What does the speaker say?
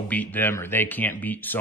beat them or they can't beat so.